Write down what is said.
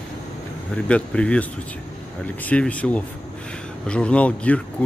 Ребят, приветствуйте. Алексей Веселов, журнал Гир.